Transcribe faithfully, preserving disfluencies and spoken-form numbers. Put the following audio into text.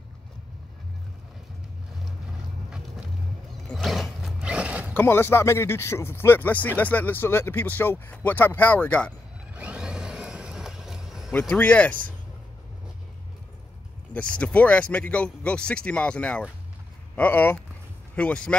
Come on, let's not make it do flips. Let's see. Let's let, let's let the people show what type of power it got. With three S. The, the four S make it go, go sixty miles an hour. Uh-oh. Who was smack?